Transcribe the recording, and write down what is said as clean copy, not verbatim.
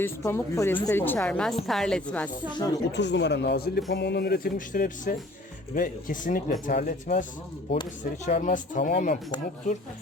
Pamuk polyester içermez, terletmez. Şöyle 30 numara Nazilli pamuğundan üretilmiştir hepsi ve kesinlikle terletmez, polyester içermez, tamamen pamuktur.